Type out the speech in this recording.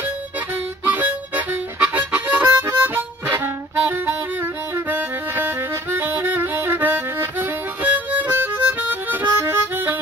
(no speech)